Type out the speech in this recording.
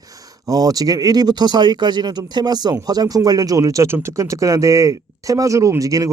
지금 1위부터 4위까지는 좀 테마성 화장품 관련주 오늘자 좀 뜨끈뜨끈한데 테마주로 움직이는.